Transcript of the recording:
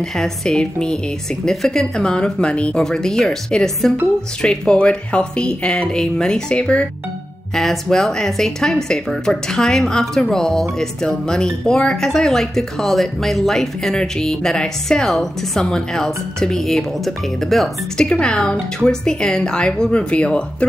Has saved me a significant amount of money over the years. It is simple, straightforward, healthy, and a money saver, as well as a time saver. For time, after all, is still money, or as I like to call it, my life energy that I sell to someone else to be able to pay the bills. Stick around. Towards the end, I will reveal